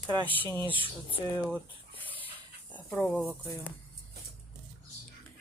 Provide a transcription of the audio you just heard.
Краще, ніж цією от проволокою.